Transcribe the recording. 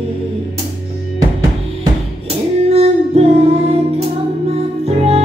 In the back of my throat.